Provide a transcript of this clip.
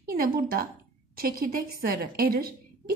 Yine burada çekirdek zarı erir. Bir